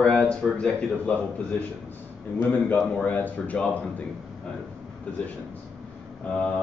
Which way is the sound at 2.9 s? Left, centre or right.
Left.